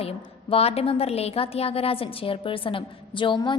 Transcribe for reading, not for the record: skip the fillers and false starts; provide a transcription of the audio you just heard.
Ward member Lekha Thyagarajan ചെയർപേഴ്സണും Jomon.